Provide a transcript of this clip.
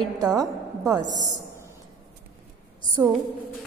The bus. So,